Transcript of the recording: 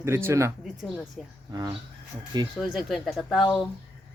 Diretso na. Dito na siya. Ah, okay. So, sa 30 ka tao.